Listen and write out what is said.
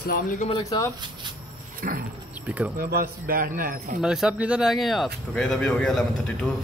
अस्सलाम वालेकुम मलिक साहब। स्पीकर मैं बस बैठना है। मलिक साहब किधर रह गए हैं आप? तो गए अभी हो गया 11:32।